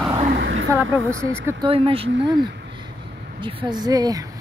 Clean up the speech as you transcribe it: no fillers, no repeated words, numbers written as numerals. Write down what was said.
Vou falar pra vocês que eu tô imaginando de fazer.